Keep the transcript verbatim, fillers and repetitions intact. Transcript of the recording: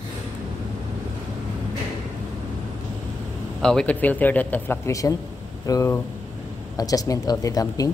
Uh, we could filter that uh, fluctuation through adjustment of the damping.